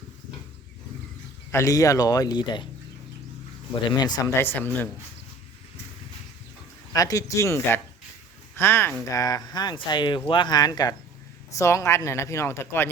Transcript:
อะลีอะหลออีหลีใด บ่ได้แม่นส่ำใดส่ำหนึ่ง อันที่จริงกะฮางใส่หัวอาหารกะสองอันน่ะนะพี่น้อง แต่ก่อน